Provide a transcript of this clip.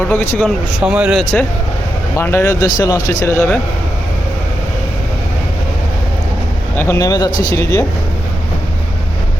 অল্প কিছুক্ষণ সময় রয়েছে, ভান্ডারের উদ্দেশ্যে লঞ্চটি ছেড়ে যাবে। এখন নেমে যাচ্ছি সিঁড়ি দিয়ে।